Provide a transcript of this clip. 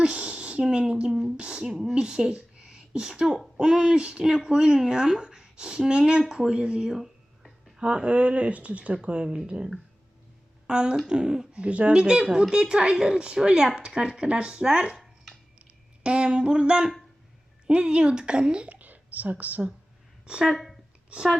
Çimeni gibi bir şey. İşte onun üstüne koyulmuyor ama çimene koyuluyor. Ha, öyle üst üste koyabildin. Anladın mı? Bir de Güzel detay. bu detayları şöyle yaptık arkadaşlar. Buradan ne diyorduk anne? Saksı.